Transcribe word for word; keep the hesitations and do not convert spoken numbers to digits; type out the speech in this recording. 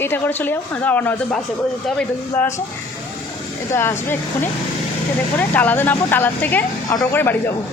এটা করে চলে যাবো, নয়তো আবার নয়তো বাসে করে যেতে হবে। এটা যদি আসে, এটা আসবে এক্ষুনি, ট্রেনে করে টালাতে নামবো, টালার থেকে অটো করে বাড়ি যাবো।